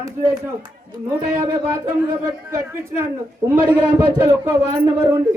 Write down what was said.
చేసినాం. 150 బాత్రూమ్లు కట్టించినాను. ఉమ్మడి గ్రామ పంచాయతీ ఒక్క వార్డు నెంబర్ ఉండి.